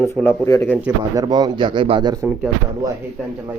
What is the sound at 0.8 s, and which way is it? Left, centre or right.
A man's voice, centre.